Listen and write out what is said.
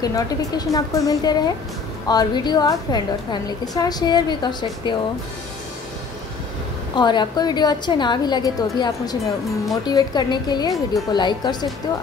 के नोटिफिकेशन आपको मिलते रहे और वीडियो आप फ्रेंड और फैमिली के साथ शेयर भी कर सकते हो। और आपको वीडियो अच्छे ना भी लगे तो भी आप मुझे मोटिवेट करने के लिए वीडियो को लाइक कर सकते हो।